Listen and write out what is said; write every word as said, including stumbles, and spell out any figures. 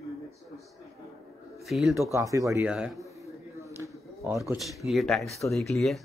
Feel तो काफ़ी बढ़िया है। और कुछ ये टैग्स तो देख लिए।